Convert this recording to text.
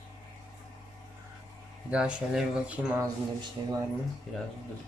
Bir daha şöyle bir bakayım, ağzında bir şey var mı? Biraz dur.